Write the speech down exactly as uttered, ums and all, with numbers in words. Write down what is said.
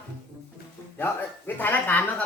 เดี๋ยววิทยารายการเนาะครับ